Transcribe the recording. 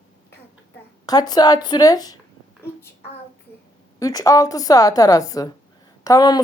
Katta. Kaç saat sürer? 3-6. 3-6 saat arası. Tamam.